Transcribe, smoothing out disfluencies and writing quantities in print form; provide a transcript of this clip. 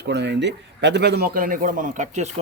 అయింది. పెద్ద పెద్ద మొక్కలన్నీ కూడా మనం కట్ చేసుకొని.